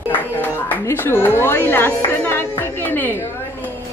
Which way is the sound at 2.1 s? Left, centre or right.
Left.